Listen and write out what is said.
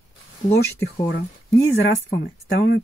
лошите хора. Ние израстваме, ставаме